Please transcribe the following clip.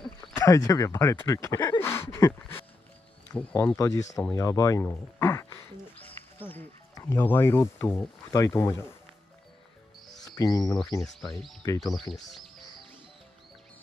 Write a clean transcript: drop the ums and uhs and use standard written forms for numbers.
大丈夫や、バレてるけん。ファンタジスタのやばいの。やばいロッドを2人ともじゃん。スピニングのフィネス対ベイトのフィネス。